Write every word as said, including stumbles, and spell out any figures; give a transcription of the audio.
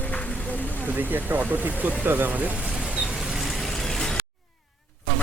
তো দেখি একটা অটো ঠিক করতে হবে আমাদের।